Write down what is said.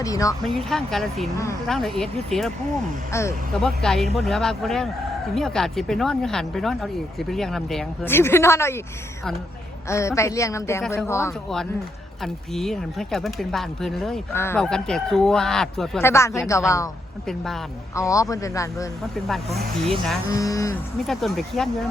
ดีเนาะ มันอยู่ทางกาฬสินธุ์ทางละเอียดอยู่เสรภูมิ เออ ก็บ่ไกลบ่เหนือบางบ่แรงสิมีโอกาสสิไปนอนอยู่หันไปนอนเอาอีกสิไปเลี้ยงน้ำแดงเพิ่น สิไปนอนเอาอีก อัน เออ ไปเลี้ยงน้ำแดงเพิ่นพร้อม สะอ่อนอันผีนั่นเพิ่นเจ้ามันเป็นบ้านเพิ่นเลยเว้ากันแต่สวดสวดสวด ไทบ้านเพิ่นก็เว้า มันเป็นบ้าน อ๋อเพิ่นเป็นบ้านเพิ่น มันเป็นบ้านของผีนะ อืม มีแต่ต้นตะเคียนอยู่